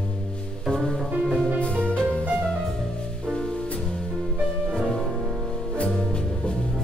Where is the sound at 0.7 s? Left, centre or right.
Centre.